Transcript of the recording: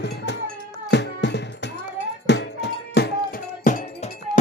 अरे.